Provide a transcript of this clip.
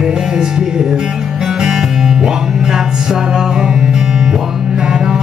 His gift. One night subtle, one night.